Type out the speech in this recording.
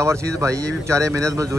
Overseas भाई, ये भी बेचारे मेहनत मजदूरी।